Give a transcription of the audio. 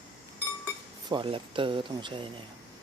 Ford Raptor ต้องใช้เนี่ยครับ